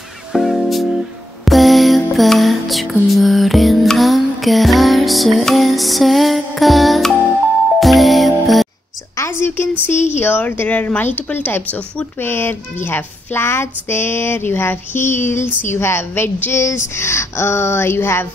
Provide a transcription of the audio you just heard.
Baby, 지금 우린 함께 할 수 있을까? Baby. So as you can see here, there are multiple types of footwear. We have flats there, you have heels, you have wedges, you have